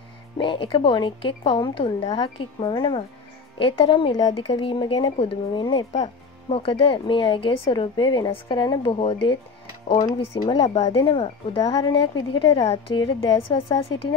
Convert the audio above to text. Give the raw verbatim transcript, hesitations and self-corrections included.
මේ එක බෝනික්කෙක් පවුම් තුන්දාහක් ඉක්මවනවා. ඒ තරම් මිල අධික වීම ගැන පුදුම වෙන්න එපා. මොකද මේ අයගේ ස්වරූපය වෙනස් කරන්න බොහෝ දේත් ඔවුන් විසින්ම ලබා දෙනවා. උදාහරණයක් විදිහට රාත්‍රියට දෑස් වසා සිටින.